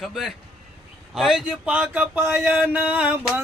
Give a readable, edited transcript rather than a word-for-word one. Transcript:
ખબર? એ જ પાક પાયાના.